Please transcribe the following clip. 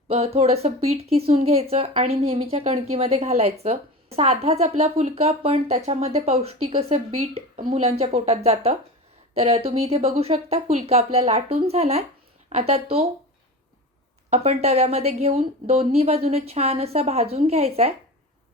थोडंसं पीठ खिसून घ्यायचं आणि नेहमीच्या कणकीमध्ये घालायचं. साधाच आपला फुलका, पण त्याच्यामध्ये पौष्टिक असं बीट मुलांच्या पोटात जातं. तर तुम्ही इथे बघू शकता फुलका आपला लाटून झाला आहे. आता तो आपण तव्यामध्ये घेऊन दोन्ही बाजूने छान असा भाजून घ्यायचा आहे.